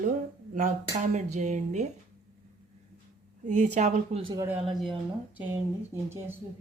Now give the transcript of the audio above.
నాకు కామెంట్ చేయండి. ఈ చేపల పులుసు కూడా ఎలా చేయాలో చేయండి, నేను చేసి.